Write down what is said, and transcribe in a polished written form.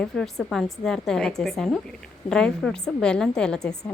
Fruits పంచదారతో ఎలా చేశాను, dry fruits బెల్లంతో ఎలా చేశాను.